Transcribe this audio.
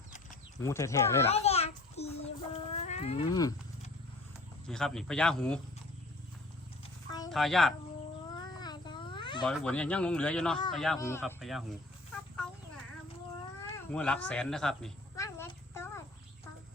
หูแท้ๆเลยล่ะ นี่ครับนี่พญาหู ทายาท บอยอุบลยังหลงเหลืออยู่เนาะพญาหูครับพญาหู งัวหลักแสนนะครับนี่ มาเน็ตต้น